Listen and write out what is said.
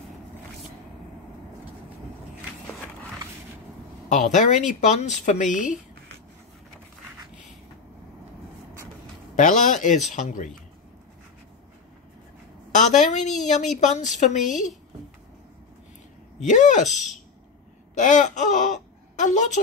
Are there any buns for me? Bella is hungry. Are there any yummy buns for me? Yes, there are a lot of